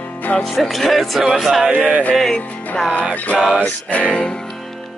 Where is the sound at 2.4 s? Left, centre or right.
Left.